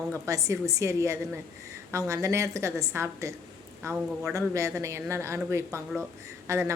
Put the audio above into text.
அவங்க பசி ருசி அறியாதுன்னு அவங்க அந்த நேரத்துக்கு அதை சாப்பிட்டு அவங்க உடல் வேதனை என்ன அனுபவிப்பாங்களோ அதை.